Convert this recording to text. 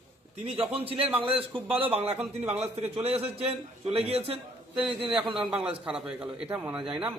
তিনি যখন ছিলেন বাংলাদেশ খুব ভালো, বাংলা এখন তিনি বাংলাদেশ থেকে চলে এসেছেন, চলে গিয়েছেন, তিনি এখন বাংলাদেশ খারাপ হয়ে গেল, এটা মানা যায় না।